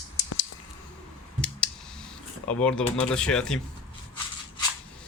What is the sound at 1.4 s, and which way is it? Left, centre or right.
Clicking, centre.